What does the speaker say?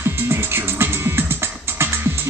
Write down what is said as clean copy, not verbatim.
Make your move.